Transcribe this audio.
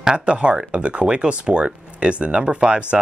At the heart of the Kaweco Sport is the number 5 size